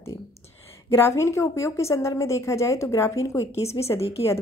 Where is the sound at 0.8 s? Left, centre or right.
Left.